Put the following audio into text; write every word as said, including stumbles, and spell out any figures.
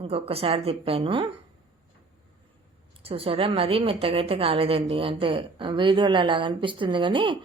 ఇంకొకసారి తిప్పాను. చూసారా, మరీ మెత్తగా అయితే కాలేదండి. అంటే వీడియోలో అలా కనిపిస్తుంది కానీ.